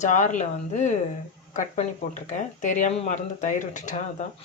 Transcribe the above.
ஜாரில் வந்து கட் பண்ணி போட்டிருக்கேன். தெரியாமல் மறந்து தயிர் விட்டுட்டேன், அதான்.